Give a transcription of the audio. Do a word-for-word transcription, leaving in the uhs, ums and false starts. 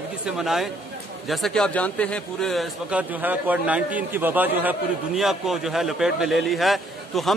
से मनाएं। जैसा कि आप जानते हैं, पूरे इस वक्त जो है कोविड नाइन्टीन की वबा जो है पूरी दुनिया को जो है लपेट में ले ली है, तो हम।